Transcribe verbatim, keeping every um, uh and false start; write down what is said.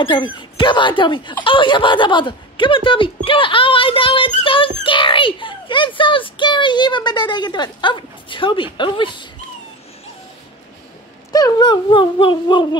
Toby. Come on, Toby. Oh, yeah, come on, come on, Toby. Come on. Oh, I know. It's so scary. It's so scary. Even Banana can do it. Over, Toby, over. Whoa, whoa, whoa, whoa, whoa.